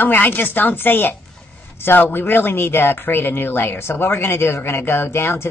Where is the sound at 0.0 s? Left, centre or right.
Left.